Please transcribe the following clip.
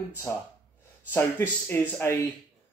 Winter. So this is a